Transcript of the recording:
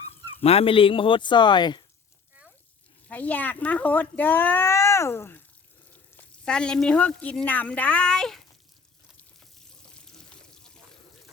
มาแม่หลิงมาโฮดซอย ใผอยากมาโฮดเด้อ ซั่นเลยมีโฮดกินนำได้